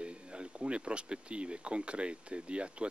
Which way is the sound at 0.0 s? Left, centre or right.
Right.